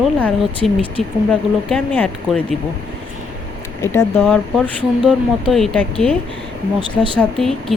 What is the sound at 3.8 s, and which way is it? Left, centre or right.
Speech, centre.